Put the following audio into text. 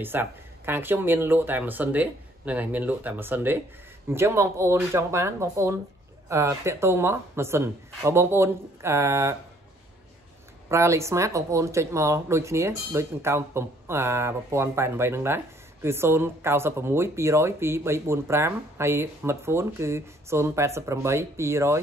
ស័ព្ទខាងខ្ញុំមានលក់តែម៉ាស៊ីនទេហ្នឹងហើយមានលក់តែម៉ាស៊ីនទេអញ្ចឹងបងប្អូនចង់បានបងប្អូនតាក់ទងមកម៉ាស៊ីនបើបងប្អូនប្រើលេខ Smart បងប្អូនចុចមកដូចគ្នាដូចកោប្រព័ន្ធ88ហ្នឹងដែរគឺ096 200 2345ហើយមិត្តហ្វូនគឺ088 200។